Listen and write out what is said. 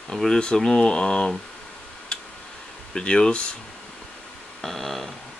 I will do some more videos.